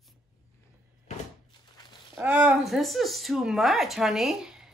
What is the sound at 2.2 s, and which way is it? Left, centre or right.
Speech, centre.